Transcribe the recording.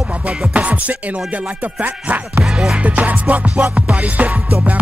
My brother, 'cause I'm sitting on you like a fat hat. Off the tracks, buck, buck, body stiff, don't bounce.